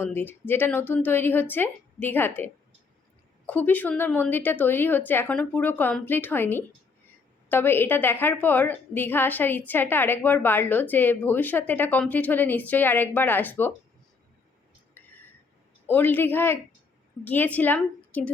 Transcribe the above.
মন্দির, যেটা নতুন তৈরি হচ্ছে দীঘাতে। খুবই সুন্দর মন্দিরটা তৈরি হচ্ছে, এখনও পুরো কমপ্লিট হয়নি। তবে এটা দেখার পর দীঘা আসার ইচ্ছাটা আরেকবার বাড়লো যে ভবিষ্যতে এটা কমপ্লিট হলে নিশ্চয়ই আরেকবার আসবো। ওল্ড দীঘা গিয়েছিলাম কিন্তু।